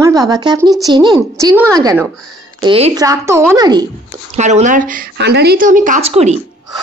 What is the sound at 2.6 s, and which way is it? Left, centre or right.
Speech, right.